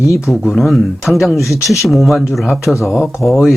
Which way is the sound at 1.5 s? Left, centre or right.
Left.